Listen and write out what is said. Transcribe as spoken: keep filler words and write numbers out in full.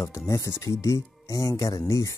Of the Memphis P D and got a niece.